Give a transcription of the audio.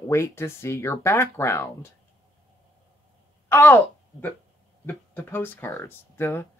Wait to see your background. Oh, the postcards. Duh.